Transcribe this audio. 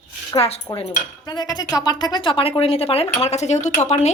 Crush করে নেব। আপনাদের কাছে চপার থাকলে চপারে করে নিতে পারেন, আমার কাছে যেহেতু চপার নেই।